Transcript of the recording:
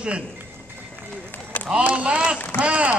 Our last pass.